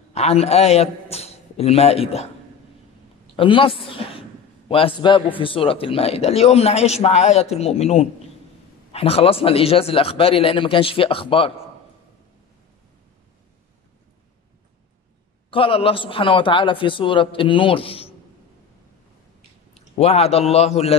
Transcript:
عن آية المائدة، النصر وأسبابه في سورة المائدة. اليوم نعيش مع آية المؤمنون. إحنا خلصنا الإيجاز الأخباري لأن ما كانش فيه أخبار. قال الله سبحانه وتعالى في سورة النور: وعد الله.